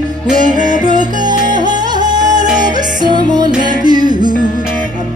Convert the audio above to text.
Well, I broke a heart over someone like you.